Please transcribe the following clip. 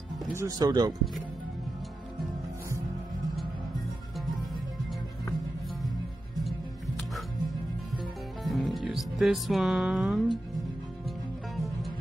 These are so dope. I'm gonna use this one.